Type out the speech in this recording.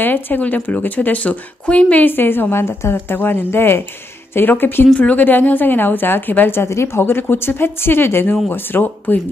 채굴된 블록의 최대수 코인베이스에서만 나타났다고 하는데, 자, 이렇게 빈 블록에 대한 현상이 나오자 개발자들이 버그를 고칠 패치를 내놓은 것으로 보입니다.